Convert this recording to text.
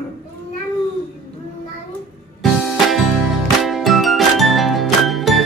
(no speech)